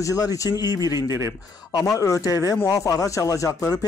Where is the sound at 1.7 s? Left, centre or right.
Left.